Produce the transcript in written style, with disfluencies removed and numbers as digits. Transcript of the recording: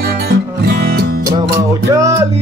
Τραβάω κι άλλη.